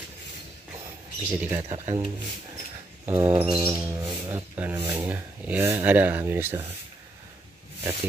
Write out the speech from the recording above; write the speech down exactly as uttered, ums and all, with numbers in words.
Bisa dikatakan eh, apa namanya ya, ada minus tuh, tapi.